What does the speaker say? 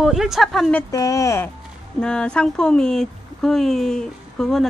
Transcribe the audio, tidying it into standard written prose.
1차 판매 때는 상품이 거의 그거는.